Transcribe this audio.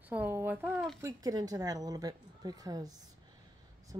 So I thought we'd get into that a little bit because some